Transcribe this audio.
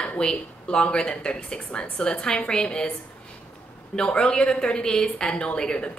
Wait longer than 36 months. So the time frame is no earlier than 30 days and no later than